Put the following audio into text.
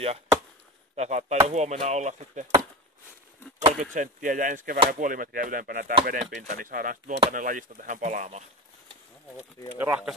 Ja tää saattaa jo huomenna olla sitten 30 senttiä ja ensi keväänä puoli metriä ylempänä tää vedenpinta, niin saadaan sitten luontainen lajisto tähän palaamaan. Ja rahkas.